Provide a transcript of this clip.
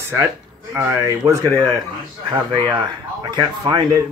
Set. I was gonna have a, I can't find it.